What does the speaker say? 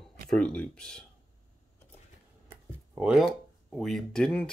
Froot Loops. Well, we didn't